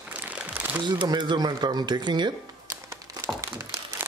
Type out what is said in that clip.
This is the measurement I'm taking it.